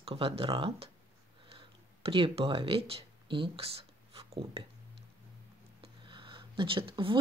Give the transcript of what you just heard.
Квадрат прибавить х в кубе. Значит, в